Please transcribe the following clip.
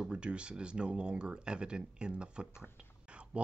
Reduced it is no longer evident in the footprint. While